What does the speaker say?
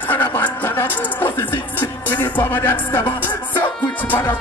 Hannah Montana, pussy 16 with the bomber that stabber. Suck which mother.